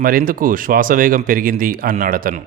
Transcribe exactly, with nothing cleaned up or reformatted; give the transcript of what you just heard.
మరెందుకు శ్వాసవేగం పెరిగింది అన్నాడతను.